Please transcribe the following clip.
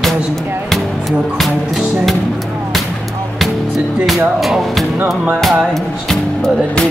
Doesn't feel quite the same. Today I opened up my eyes, but I didn't.